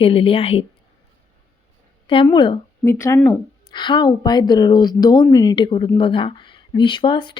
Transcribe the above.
केलेले आहेत. त्यामुळं मित्रांनो, हा उपाय दररोज 2 मिनिटे करून बघा. विश्वास.